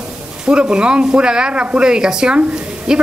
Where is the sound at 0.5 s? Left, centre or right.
Centre.